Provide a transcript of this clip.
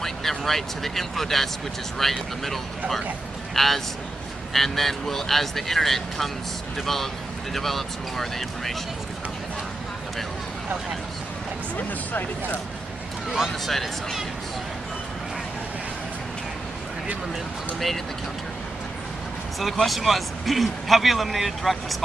Point them right to the info desk, which is right at the middle of the park. Okay. And then as the internet develops more, the information will become more available and organized. In the site itself. On the site itself, yes. Have you eliminated the counter? So the question was, have we eliminated direct response?